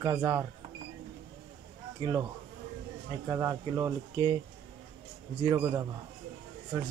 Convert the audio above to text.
1000 kilo, 1000 kilo लिख के 0 को दबा। फिर।